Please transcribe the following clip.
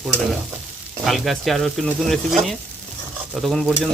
করে দেবেন। কালকে আসছি আরও একটি নতুন রেসিপি নিয়ে। ততক্ষণ পর্যন্ত।